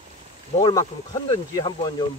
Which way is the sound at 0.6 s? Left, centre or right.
Centre.